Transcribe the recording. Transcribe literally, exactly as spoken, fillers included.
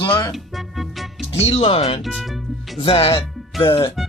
Learn? He learned that the